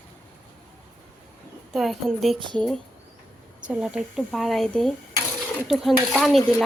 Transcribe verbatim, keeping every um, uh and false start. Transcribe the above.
তো এখন দেখি চুলাটা একটু বাড়াই দিই, একটুখানি পানি দিলাম।